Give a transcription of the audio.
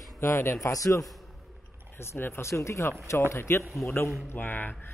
Rồi, đèn phá sương. Đèn phá sương thích hợp cho thời tiết mùa đông và